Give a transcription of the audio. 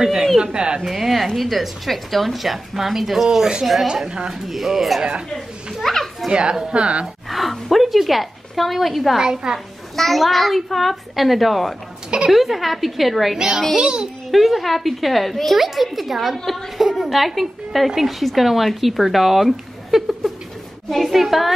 Everything, not bad. Yeah, he does tricks, don't ya? Mommy does tricks. Stretching, huh? Yeah. Oh, yeah. Yeah, huh? What did you get? Tell me what you got. Lollipops. Lollipops and a dog. Who's a happy kid right now? Me. Who's a happy kid? Can we keep the dog? I think she's gonna want to keep her dog. You say bye.